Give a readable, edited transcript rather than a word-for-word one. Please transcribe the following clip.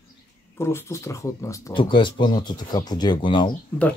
Просто страхотно е стола. Тук е спънато така по диагонал. Да.